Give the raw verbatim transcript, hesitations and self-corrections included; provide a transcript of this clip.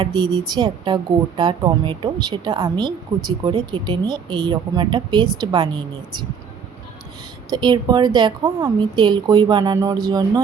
আর দিয়ে দিচ্ছি একটা গোটা টমেটো, সেটা আমি কুচি করে কেটে নিয়ে এই রকম একটা পেস্ট বানিয়ে নিয়েছি। তো এরপর দেখো আমি তেলকই বানানোর জন্য।